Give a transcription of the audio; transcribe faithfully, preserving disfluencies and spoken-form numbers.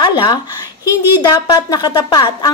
Hindi dapat nakatapat ang